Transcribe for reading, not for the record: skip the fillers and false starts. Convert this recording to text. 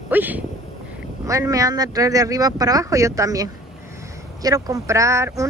Uy, como él me anda a traer de arriba para abajo, yo también. Quiero comprar un